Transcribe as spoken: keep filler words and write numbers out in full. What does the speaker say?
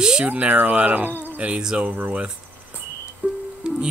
Shoot an arrow at him, and he's over with.